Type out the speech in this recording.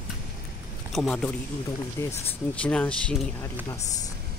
コマドリうどんです。日南市にあります。